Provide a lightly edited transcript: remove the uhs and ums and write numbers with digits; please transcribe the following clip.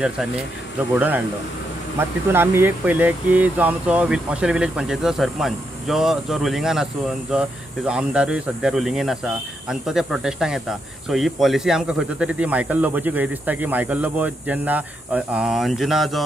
लिडर्सांनी जो घडोवन हाडलो. मात तितून आमी एक पळयलें की जो आमचो ओशेल विलेज पंचायतीचो सरपंच जो रुलिंगान आसून जो तेजो आमदारूय सद्या रुलिंगेन आसा आनी तो त्या प्रोटेस्टांक येता. सो ही पॉलिसी आमकां खंयचो तरी ती मायकल लोबोची खंय दिसता की मायकल लोबो जेन्ना अंजुना जो.